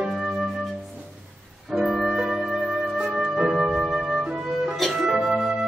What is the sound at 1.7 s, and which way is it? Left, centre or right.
Music, centre.